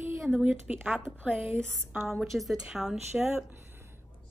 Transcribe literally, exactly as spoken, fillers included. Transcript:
And then we have to be at the place, um, which is the township.